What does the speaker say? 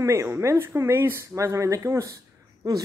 Menos que um mês, mais ou menos, daqui uns